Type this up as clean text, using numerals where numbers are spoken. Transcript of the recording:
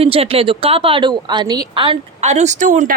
కాపాడు అని అరుస్తూ ఉంటాడు.